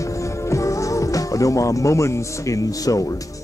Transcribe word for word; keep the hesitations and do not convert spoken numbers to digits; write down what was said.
Og nummer Moments in Seoul.